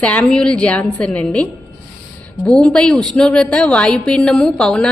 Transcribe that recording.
Samuel Johnson అండి. భూమిపై ఉష్ణోగ్రత, వాయుపీడనము, పవనాల